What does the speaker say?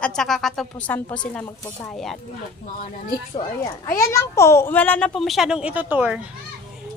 At saka katapusan po sila magbabayad. So, ayan. Ayan lang po. Wala na po masyadong itutour.